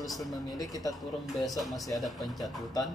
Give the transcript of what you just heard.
Memilih, kita turun besok masih ada pencatutan.